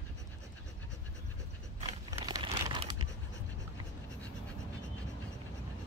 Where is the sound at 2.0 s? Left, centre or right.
Centre.